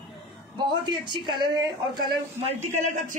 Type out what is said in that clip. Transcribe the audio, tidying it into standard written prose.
बहुत ही अच्छी कलर है और colour multi colour का।